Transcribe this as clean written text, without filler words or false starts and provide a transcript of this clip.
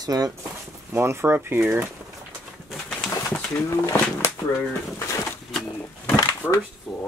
One for up here, two for the first floor.